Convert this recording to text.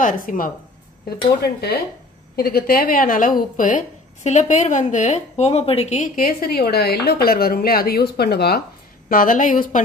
அரிசி மாவு இது போட்டுன்ட்டு இதுக்கு தேவையான அளவு உப்பு. சில பேர் வந்து ஓமப்படிக்கு கேசரியோட எல்லோ கலர் வரும்லே அது யூஸ் பண்ணுவா. நான் அதெல்லாம் யூஸ் பண்ண.